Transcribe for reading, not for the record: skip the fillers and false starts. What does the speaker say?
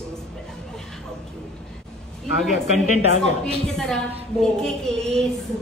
आ गया कंटेंट, आ गया। स्कॉर्पियन की तरह एक एक लेस।